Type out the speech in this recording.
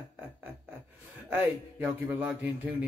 Hey, y'all keep it locked in, tuned in.